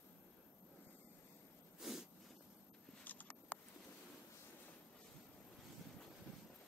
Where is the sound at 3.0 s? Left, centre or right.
Left.